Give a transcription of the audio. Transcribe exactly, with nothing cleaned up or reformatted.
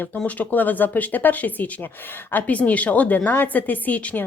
Тому що коли ви запишете перше січня, а пізніше одинадцяте січня,